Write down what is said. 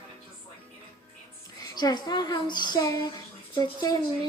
Zakocham się, chcecie mi.